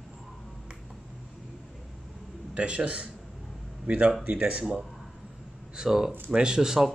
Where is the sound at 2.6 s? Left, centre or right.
Right.